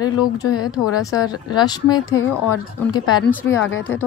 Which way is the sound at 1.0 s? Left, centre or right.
Centre.